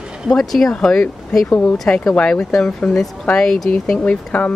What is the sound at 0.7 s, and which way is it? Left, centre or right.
Speech, centre.